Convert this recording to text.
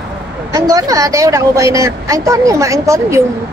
Anh Tuấn là đeo đầu vậy nè anh Tuấn, nhưng mà anh Tuấn dùng.